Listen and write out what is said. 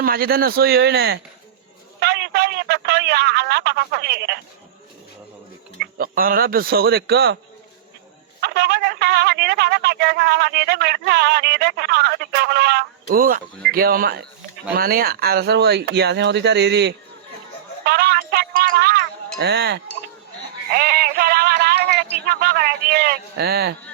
Mazi de né sóiyi óiye né? Sóiyi, sóiyi, to sóiyi, Allah kosóm sóiyi. Onora sóge deikkó? Sóge deikkó, safa faní de, tara baijja safa faní de, meçi safa faní de, onora deikkó bolo. Ó, kiya mani ARSA r fua Yasin hoó de ítara eri. Hé. Hé.